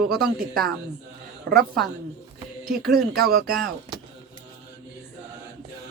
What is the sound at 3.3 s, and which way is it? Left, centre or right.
Speech, right.